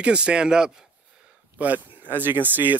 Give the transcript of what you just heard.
You can stand up, but as you can see,